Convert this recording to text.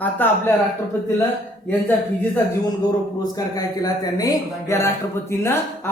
आता आपल्या राष्ट्रपतीला यांचा फिजीचा जीवन गौरव पुरस्कार काय केला त्यांनी, या राष्ट्रपतींना.